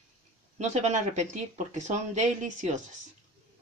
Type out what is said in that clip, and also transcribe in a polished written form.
No se van a arrepentir porque son deliciosas.